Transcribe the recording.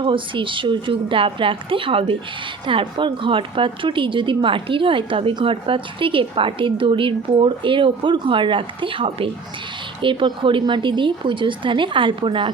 শীর্ষযুগ ডাব রাখতে হবে। তারপর ঘটপাত্রটি যদি মাটির হয় তবে ঘটপাত্রটিকে পাটের দড়ির বোড় এর ওপর ঘর রাখতে হবে। এরপর খড়িমাটি দিয়ে পুজোর স্থানে আলপনা।